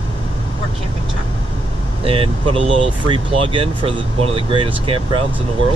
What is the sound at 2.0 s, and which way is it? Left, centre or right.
Speech, right.